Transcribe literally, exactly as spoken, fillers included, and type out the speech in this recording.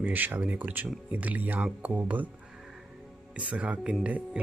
ഏശാവിനെക്കുറിച്ചും. ഇതിൽ യാക്കോബ് ഇസ്ഹാക്കിന്റെ.